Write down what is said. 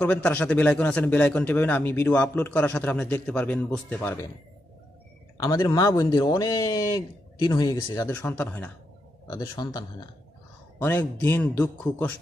করবেন, তার সাথে বেল আইকন আছেন, বেল আইকন টিপবেন, আমি ভিডিও আপলোড করার সাথে আপনি দেখতে পারবেন, বুঝতে পারবেন। আমাদের মা বোনদের অনেক দিন হয়ে গেছে যাদের সন্তান হয় না, তাদের সন্তান হয় না, অনেক দিন দুঃখ কষ্ট।